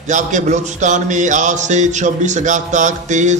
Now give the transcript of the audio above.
जबकि बलूचिस्तान में आज से 26 अगस्त तक तेज।